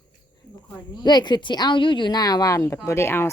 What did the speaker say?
บ่ค่อยมี เอื้อยคือสิเอาอยู่ อยู่หน้าวาน บัดบ่ได้เอา